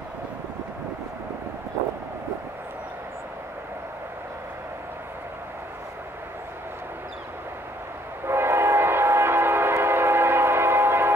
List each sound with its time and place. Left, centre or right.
8.3 s train: right